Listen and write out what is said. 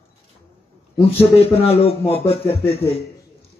उनसे बेपनाह लोग मोहब्बत करते थे।